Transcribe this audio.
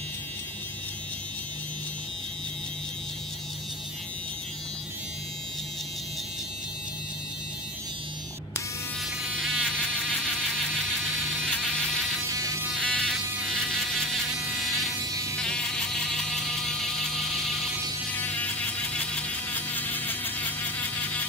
(no speech)